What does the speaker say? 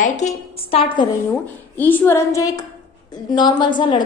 कि स्टार्ट कर रही हूँ। ईश्वरन जो एक नॉर्मल सा लड़का।